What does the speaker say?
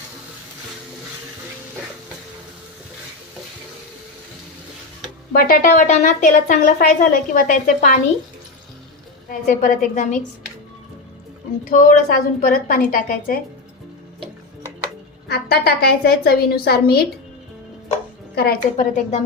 बटाटा वाटाणा तेलात चांगला फ्राय झालं की वतायचे पाणी, करायचे परत एकदा मिक्स आणि थोडंसं अजून परत पाणी टाकायचं आहे. आत्ता टाकायचं आहे चवीनुसार मीठ, करायचं परत एकदा.